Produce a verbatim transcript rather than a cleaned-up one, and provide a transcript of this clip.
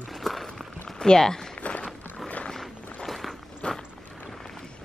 Yeah.